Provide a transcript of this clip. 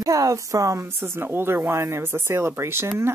I have from, this is an older one, it was a Sale-A-Bration.